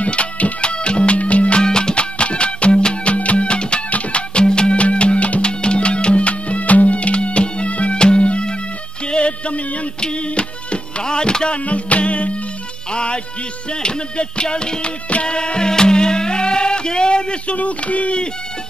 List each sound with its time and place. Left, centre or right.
0.0 s music: left
1.6 s music: centre
17.6 s a sound: left